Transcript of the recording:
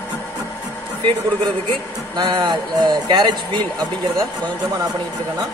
Feed கொடுக்கறதுக்கு நான் garage wheel அப்படிங்கிறத கொஞ்சமாக நான் பண்ணிக்கிட்டு இருக்கேன்னா.